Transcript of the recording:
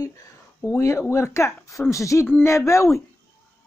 ويركع في المسجد النبوي.